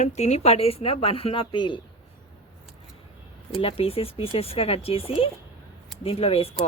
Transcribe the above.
తిని పడేసిన banana peel ఇలా పీసెస్ పీసెస్గా కట్ చేసి దీంట్లో వేసుకోవాలి.